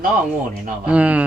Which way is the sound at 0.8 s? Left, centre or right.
Centre.